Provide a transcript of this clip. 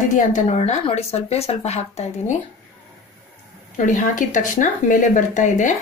ಇದೆಯಾ ಅಂತ ನೋಡೋಣ. ನೋಡಿ, ಸ್ವಲ್ಪ ಸ್ವಲ್ಪ ಹಾಕ್ತಾ ಇದ್ದೀನಿ. ನೋಡಿ, ಹಾಕಿದ ತಕ್ಷಣ ಮೇಲೆ ಬರ್ತಾ ಇದೆ.